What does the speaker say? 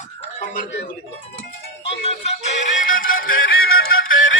সোমবার দিন বলে দেবো।